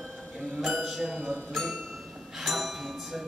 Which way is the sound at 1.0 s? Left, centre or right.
Right.